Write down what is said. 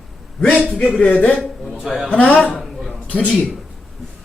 왜 두 개 그려야 돼? 하나, 두지.